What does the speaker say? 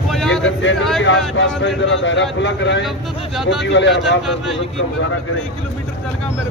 ये कंटेनर के आसपास में जरा दायरा खुला कराएं, स्कूटी वाले अहबाब का मुजाहरा करें। किलोमीटर चल गया मेरे।